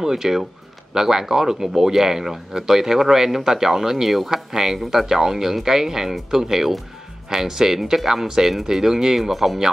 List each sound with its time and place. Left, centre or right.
0.0 s speech: centre